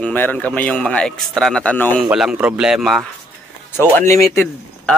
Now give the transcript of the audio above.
Kung meron kami yung mga extra na tanong, walang problema. So unlimited.